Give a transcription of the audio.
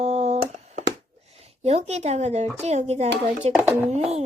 여기다가 넣을지 여기다가 넣을지 고민.